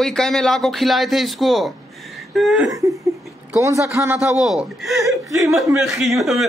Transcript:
कोई कै में ला को खिलाए थे इसको? कौन सा खाना था वो? खीमा में।